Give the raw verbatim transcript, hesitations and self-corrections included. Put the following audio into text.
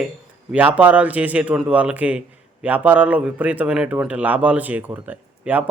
వ్యాపారాలు చేసేటువంటి వాళ్ళకి వ్యాపారాల్లో విపరీతమైనటువంటి లాభాలు చేకూరుతాయి. వ్యాపార.